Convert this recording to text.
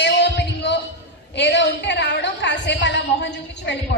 ఏ ఓపెనింగో ఏదో ఉంటే రావడం, కాసేపు అలా మొహం చూపించి వెళ్ళిపోవడం.